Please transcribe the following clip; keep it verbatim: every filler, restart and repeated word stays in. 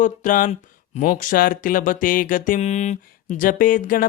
స్తోత్రాన్ మోక్షార్థి లభతే గతిం. జపేద్గణ.